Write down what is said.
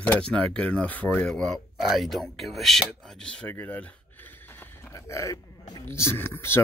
If that's not good enough for you, well, I don't give a shit. I just figured I'd